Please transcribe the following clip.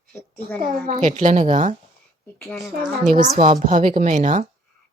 శక్తి గలవాడు. ఎట్లనగా ఎట్లనగా నీవు స్వాభావికమైన.